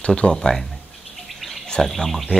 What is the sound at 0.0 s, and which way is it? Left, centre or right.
Speech, left.